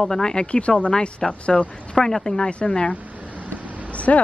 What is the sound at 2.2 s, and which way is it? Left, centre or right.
Speech, left.